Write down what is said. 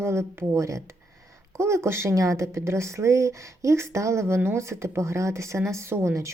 Поряд. Коли кошенята підросли, їх стали виносити погратися на сонечко.